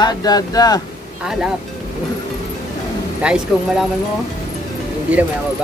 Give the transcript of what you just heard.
Dada. Alap. Nais kong malaman mo, hindi naman ako.